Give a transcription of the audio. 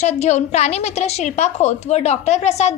घेऊन प्राणीमित्र शिल्पा खोत व डॉक्टर प्रसाद.